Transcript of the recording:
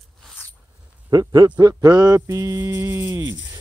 Puppies.